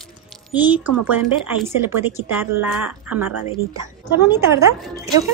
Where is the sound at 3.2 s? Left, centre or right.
Right.